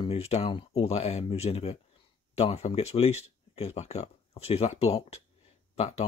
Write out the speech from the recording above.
Moves down, all that air moves in a bit. Diaphragm gets released, it goes back up. Obviously, if that's blocked, that